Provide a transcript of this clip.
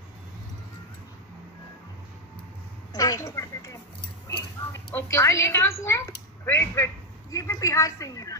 साथ में पढ़ते थे। ओके, ये कहाँ से है? वेट वेट, ये भी बिहार से ही है।